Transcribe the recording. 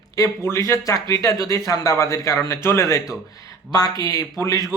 এই পুলিশের চাকরিটা যদি চান্দাবাজির কারণে চলে যেত, বাকি পুলিশগুলো।